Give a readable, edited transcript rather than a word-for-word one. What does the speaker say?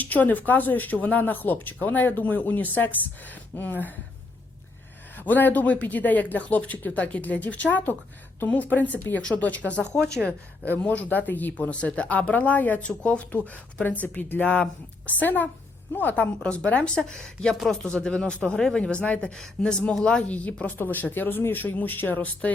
Ніщо не вказує, що вона на хлопчика. Вона, я думаю, унісекс. Вона, я думаю, підійде як для хлопчиків, так і для дівчаток. Тому, в принципі, якщо дочка захоче, можу дати їй поносити. А брала я цю кофту, в принципі, для сина. Ну, а там розберемося. Я просто за 90 гривень, ви знаєте, не змогла її просто лишити. Я розумію, що йому ще рости.